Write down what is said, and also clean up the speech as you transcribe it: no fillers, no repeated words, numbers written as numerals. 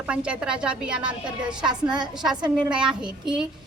पंचायत राज अभियानांतर्गत शासन निर्णय आहे की.